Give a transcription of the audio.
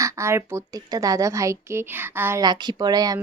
আর প্রত্যেকটা দাদা ভাইকে রাখি পরাই আমি।